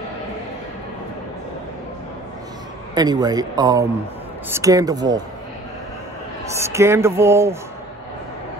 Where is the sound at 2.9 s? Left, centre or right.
Centre.